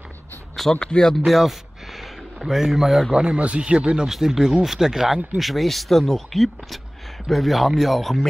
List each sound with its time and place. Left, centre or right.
0.7 s speech: centre
1.2 s a sound: centre
3.1 s speech: centre
3.3 s speech: right
4.1 s speech: centre